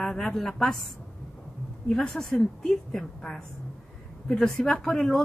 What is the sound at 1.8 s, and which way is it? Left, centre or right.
A woman's voice, centre.